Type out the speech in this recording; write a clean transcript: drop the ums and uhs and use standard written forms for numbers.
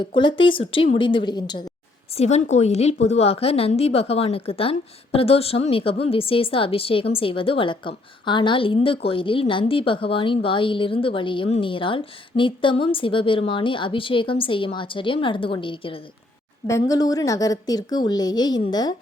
குளத்தை சுற்றி முடிந்து விடுகின்றது. சிவன் கோயிலில் பொதுவாக நந்தி பகவானுக்கு தான் பிரதோஷம் மிகவும் விசேஷ அபிஷேகம் செய்வது வழக்கம். ஆனால் இந்த கோயிலில் நந்தி பகவானின் வாயிலிருந்து வழியும் நீரால் நித்தமும் சிவபெருமானை அபிஷேகம் செய்யும் ஆச்சரியம் நடந்து கொண்டிருக்கிறது. பெங்களூரு நகரத்திற்கு உள்ளேயே இந்த